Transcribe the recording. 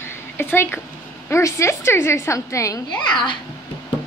It's like we're sisters or something. Yeah.